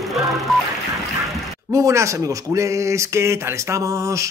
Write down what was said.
Muy buenas amigos culés, ¿qué tal estamos?